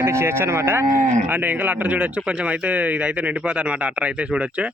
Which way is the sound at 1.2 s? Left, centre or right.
Right.